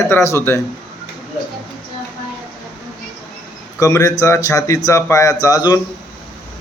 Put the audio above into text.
त्रास होत आहे? कमरेचा, छातीचा, पायाचा, अजून?